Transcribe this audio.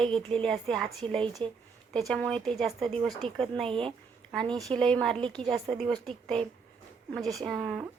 घेतलेली असते हात शिलाईचे, त्याच्यामुळे ते जास्त दिवस टिकत नाही आहे आणि शिलाई मारली की जास्त दिवस टिकते. म्हणजे.